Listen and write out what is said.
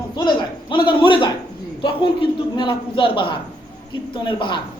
চলে যায়, মানে যখন মরে যায়, তখন কিন্তু মেলা পূজার বাহার, কীর্তনের বাহার।